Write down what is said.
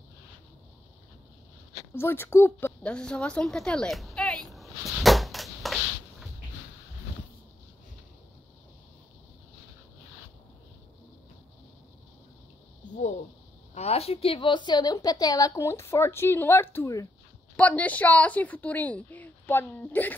Vou, desculpa. Dessa salvação um peteleco. Ai. Vô, acho que você deu um peteleco muito forte no Arthur. Pode deixar assim, Futurinho. Pode.